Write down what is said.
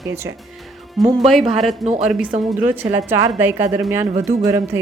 છે. મુંબઈ, ભારતનો અરબી સમુદ્ર છેલ્લા 4 દાયકા દરમિયાન વધુ ગરમ થઈ.